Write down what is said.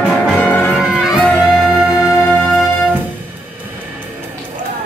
(no speech)